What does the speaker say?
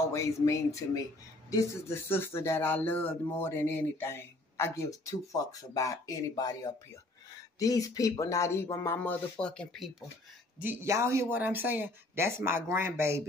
Always mean to me. This is the sister that I loved more than anything. I give two fucks about anybody up here. These people, not even my motherfucking people. Y'all hear what I'm saying? That's my grandbaby.